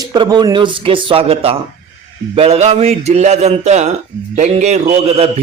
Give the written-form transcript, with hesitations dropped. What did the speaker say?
ಪ್ರಭು ನ್ಯೂಸ್ಗೆ ಸ್ವಾಗತ. ಬೆಳಗಾವಿ ಜಿಲ್ಲಾದ್ಯಂತ ಡೆಂಗೆ ರೋಗದ.